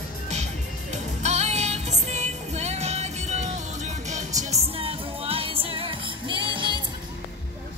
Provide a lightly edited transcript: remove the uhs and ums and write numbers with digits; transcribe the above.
I have this thing where I get older, but just never wiser. Midnight.